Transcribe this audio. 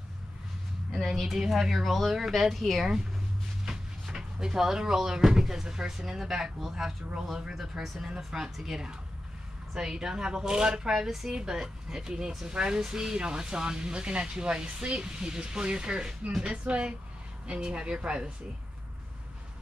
And then you do have your rollover bed here. We call it a rollover because the person in the back will have to roll over the person in the front to get out. So you don't have a whole lot of privacy, but if you need some privacy, you don't want someone looking at you while you sleep, you just pull your curtain this way and you have your privacy.